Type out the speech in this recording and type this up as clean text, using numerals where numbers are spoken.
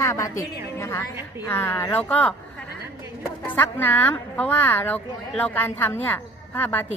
บาติกนะคะ เราก็ ซักน้ำเพราะว่าเราการทำเนี่ยผ้าบาติก